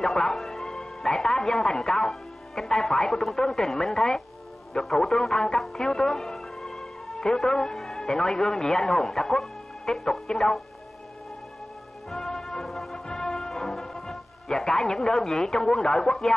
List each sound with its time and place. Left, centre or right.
0.0 s a man's voice: centre
12.1 s music: centre
14.7 s speech: centre